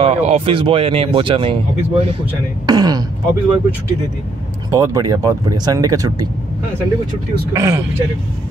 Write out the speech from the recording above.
Office boy ने पोछा नहीं। ऑफिस बॉय ने पूछा नहीं, ऑफिस बॉय को छुट्टी दे दी। बहुत बढ़िया, बहुत बढ़िया। संडे का छुट्टी। हाँ, संडे को छुट्टी उसको बेचारे को।